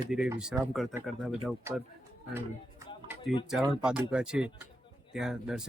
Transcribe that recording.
ધીરે વિશ્રામ કરતાં કરતાં બધા ઉપર જે ચરણ પાદુકા છે ત્યાં દર્શન.